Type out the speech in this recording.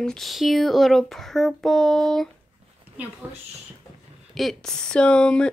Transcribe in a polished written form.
Cute little purple nail polish. It's some